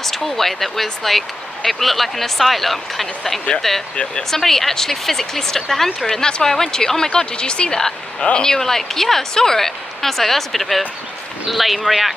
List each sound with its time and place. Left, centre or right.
0.0 s speech: centre
3.9 s speech: left
4.4 s speech: centre